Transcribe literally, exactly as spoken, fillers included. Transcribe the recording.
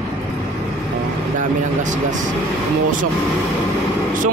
Oh, ang dami ng gasgas. Umusok. So